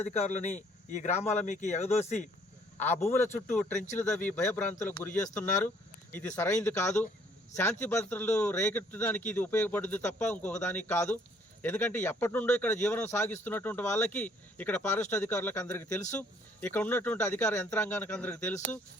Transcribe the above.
అధికారులని ఈ గ్రామాల మీకు ఎగదోసి ఆ భూముల చుట్టూ ట్రెంచ్లు తవ్వి భయభ్రాంతులకు గురి చేస్తున్నారు. ఇది సరైంది కాదు. శాంతి భద్రతలు రేకెట్టడానికి ఇది ఉపయోగపడుతుంది తప్ప ఇంకొక దానికి కాదు. ఎందుకంటే ఎప్పటి నుండో ఇక్కడ జీవనం సాగిస్తున్నటువంటి వాళ్ళకి ఇక్కడ ఫారెస్ట్ అధికారులకు అందరికీ తెలుసు, ఇక్కడ ఉన్నటువంటి అధికార యంత్రాంగానికి అందరికీ తెలుసు.